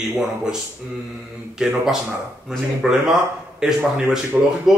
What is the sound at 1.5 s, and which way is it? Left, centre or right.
Speech, centre.